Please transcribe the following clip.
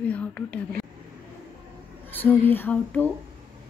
We have to tabulate. So we have to.